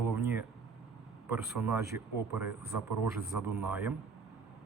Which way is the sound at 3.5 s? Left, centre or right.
Centre.